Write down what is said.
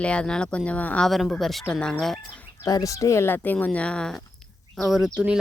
இல்லையா, அதனால கொஞ்சம் ஆவாரம்பூ பறிச்சுட்டு வந்தாங்க. பறிச்சுட்டு எல்லாத்தையும் கொஞ்சம் ஒரு துணியில்.